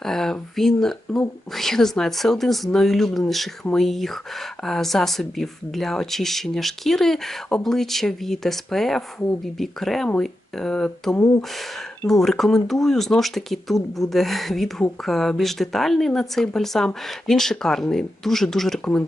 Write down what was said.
Він, ну, я не знаю, це один з найулюбленіших моїх засобів для очищення шкіри обличчя від SPF, BB-крему. Тому, ну, рекомендую, знову ж таки, тут буде відгук більш детальний на цей бальзам. Він шикарний, дуже-дуже рекомендую.